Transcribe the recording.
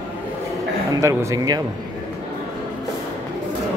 अंदर घुसेंगे अब।